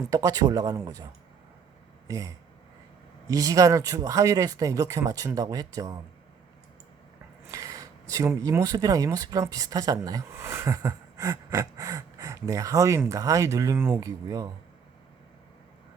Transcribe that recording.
똑같이 올라가는 거죠. 예. 이 시간을 하위로 했을 때 이렇게 맞춘다고 했죠. 지금 이 모습이랑 이 모습이랑 비슷하지 않나요? 네, 하위입니다. 하위 눌림목이고요.